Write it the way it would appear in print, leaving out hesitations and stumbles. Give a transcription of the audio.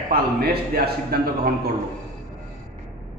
পাল মেষ দেওয়ার সিদ্ধান্ত গ্রহণ করল।